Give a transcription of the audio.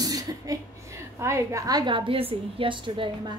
I got busy yesterday. My